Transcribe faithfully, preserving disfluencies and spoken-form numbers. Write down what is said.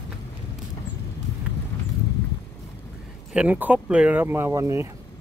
เห็นครบเลยครับมาวันนี้